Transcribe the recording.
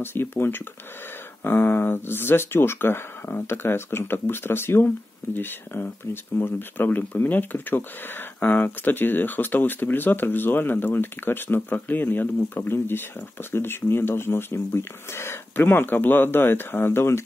Нас япончик. Застежка такая, скажем так, быстросъем. Здесь, в принципе, можно без проблем поменять крючок. Кстати, хвостовой стабилизатор визуально довольно-таки качественно проклеен. Я думаю, проблем здесь в последующем не должно с ним быть. Приманка обладает довольно-таки